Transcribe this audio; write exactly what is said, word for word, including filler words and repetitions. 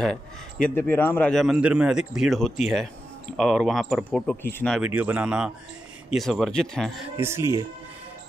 है। यद्यपि राम राजा मंदिर में अधिक भीड़ होती है और वहाँ पर फ़ोटो खींचना, वीडियो बनाना ये सब वर्जित हैं, इसलिए।